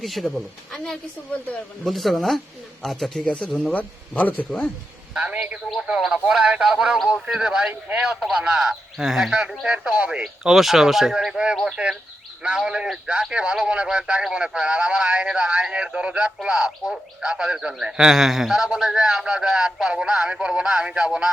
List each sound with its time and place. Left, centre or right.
0.0 s speech: centre
3.2 s a man's voice: centre
5.1 s a man's voice: centre
5.7 s a man's voice: centre